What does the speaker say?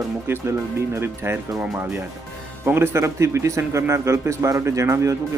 મુકેશ દલાલ બિનહરીફ જાહેર કરવામાં આવ્યા હતા. કોંગ્રેસ તરફથી પિટિશન કરનાર કલ્પેશ બારોટે જણાવ્યું હતું કે